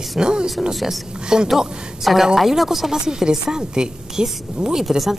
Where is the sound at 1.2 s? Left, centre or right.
Centre.